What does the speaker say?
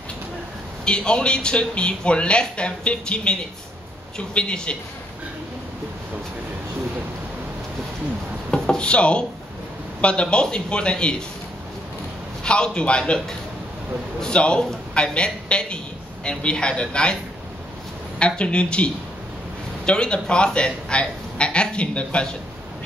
It only took me for less than 15 minutes to finish it. So, but the most important is, how do I look? So I met Benny and we had a nice afternoon tea. During the process, I asked him the question.